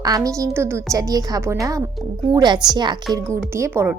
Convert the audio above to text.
আমি কিন্তু দুধ চা দিয়ে খাবো না, গুড় আছে, আখের গুড় দিয়ে পরোটা।